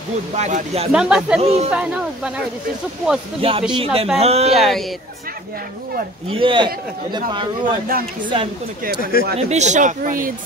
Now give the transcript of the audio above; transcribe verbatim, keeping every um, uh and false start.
Good body. Yeah, Remember, say me find a husband already. She's supposed to be, but she Yeah, beat them not find hard. P R yet. Yeah. The road. Sam couldn't care for the water. My Bishop reads.